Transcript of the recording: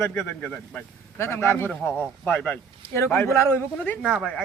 যান গে, যান গে, যান ভাই। যাইতাম। তারপরে হ হ ভাই ভাই। এরকম ভুল আর হইব কোনোদিন? না ভাই।